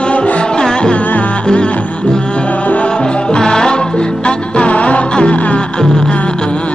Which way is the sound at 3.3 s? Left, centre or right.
Centre.